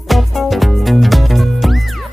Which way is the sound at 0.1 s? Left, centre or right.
Centre.